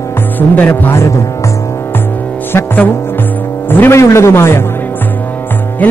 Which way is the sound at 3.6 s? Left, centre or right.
Left.